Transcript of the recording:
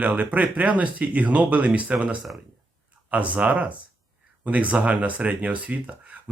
Пряності і гнобили місцеве населення. А зараз у них загальна середня освіта.